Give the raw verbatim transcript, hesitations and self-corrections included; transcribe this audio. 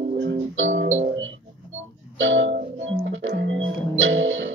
Nothing doing.